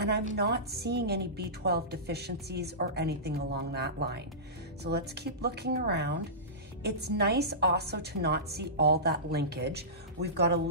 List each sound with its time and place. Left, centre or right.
0.0 s a woman's voice: right